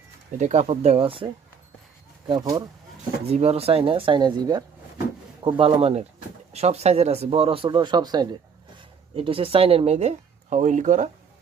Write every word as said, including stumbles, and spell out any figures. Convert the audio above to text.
এটা কাপড় দেওয়া আছে, কাপড় জিবারও China, China zipper, খুব ভালো মানের, সব সাইজের আছে, বড় ছোট সব সাইজের। এটা হচ্ছে চাইনার মেয়েদের অয়েল করা।